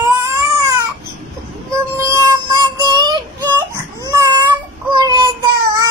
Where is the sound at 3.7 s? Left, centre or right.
Centre.